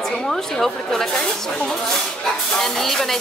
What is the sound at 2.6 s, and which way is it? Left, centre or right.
Music, centre.